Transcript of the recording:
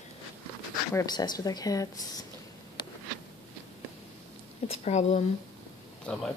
We're obsessed with our cats. It's a problem. Not my